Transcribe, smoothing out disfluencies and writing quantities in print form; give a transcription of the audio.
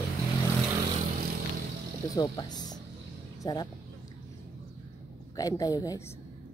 Ito sopas. Sarap. Kain tayo, guys.